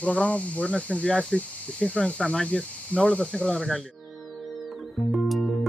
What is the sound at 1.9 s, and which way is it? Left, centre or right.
Speech, centre.